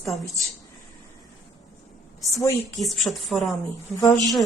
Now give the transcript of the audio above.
Stawić. Słoiki z przetworami, warzywa.